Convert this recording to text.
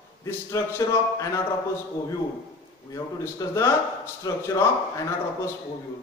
The structure of anatropous ovule. We have to discuss the structure of anatropous ovule.